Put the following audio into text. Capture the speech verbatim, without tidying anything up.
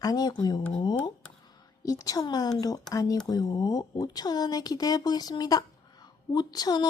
아니고요. 이천만 원도 아니고요. 오천 원에 기대해 보겠습니다. 오천 원.